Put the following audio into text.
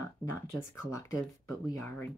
not just collective, but we are in